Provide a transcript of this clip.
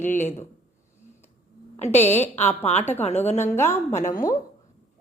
లేదు. అంటే ఆ పాటకు అనుగుణంగా మనము.